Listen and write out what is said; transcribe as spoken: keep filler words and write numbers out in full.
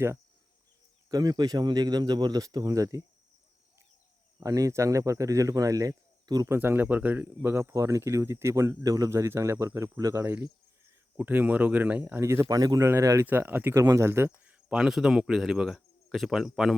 कमी पैशामध्ये एकदम जबरदस्त होऊन जाते आणि चांगल्या प्रकारे रिझल्ट पण आलेले आहेत. तूर पण चांगल्या प्रकारे बघा, फवारणी केली होती ते पण डेव्हलप झाली चांगल्या प्रकारे, फुलं काढायली, कुठेही मर वगैरे नाही. आणि जिथं पाणी गुंडाळणाऱ्या अळीचं अतिक्रमण झालं तर पानंसुद्धा मोकळी झाली बघा, कसे पान पानं.